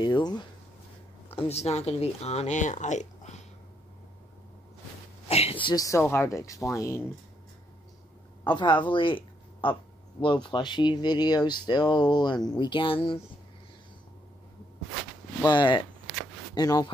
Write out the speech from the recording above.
I'm just not going to be on it. It's just so hard to explain. I'll probably upload plushie videos still and weekends, and I'll